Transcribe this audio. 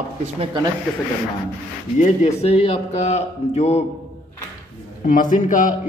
इसमें कनेक्ट कैसे करना है, ये जैसे ही आपका जो मशीन का।